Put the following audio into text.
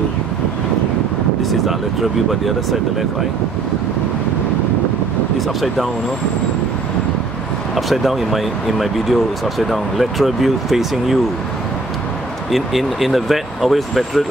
This is the lateral view, but the other side, the left eye. It's upside down, you know. Upside down in my video, it's upside down. Lateral view facing you. In the vet, always